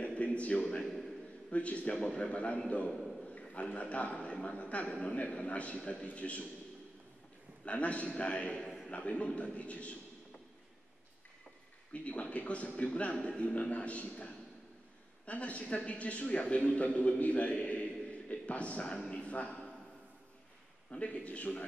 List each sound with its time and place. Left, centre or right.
0.0 s a sound: left
0.8 s a sound: centre
1.5 s a man's voice: left
2.9 s a man's voice: centre
3.3 s a man's voice: left
7.6 s a man's voice: left
11.9 s a man's voice: left
18.9 s a sound: centre
19.3 s a man's voice: left
20.9 s a man's voice: left